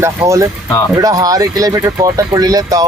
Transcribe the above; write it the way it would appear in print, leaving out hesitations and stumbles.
Hall. ഇവിടെ 6 kilometre കോട്ടക്കുള്ളിലെ.